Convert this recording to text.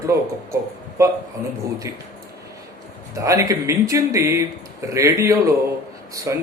ఒక గొప్ప అనుభూతి. దానికి మించింది రేడియోలో.